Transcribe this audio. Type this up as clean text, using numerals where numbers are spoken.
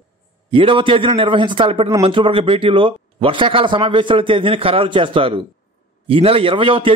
7వ తేదీన నిర్వహించ తలపెట్టిన మంత్రివర్గ భేటీలో వర్షాకాల సమావేశాల తేదీని ఖరారు చేస్తారు. ఈ నెల 20వ తేదీ.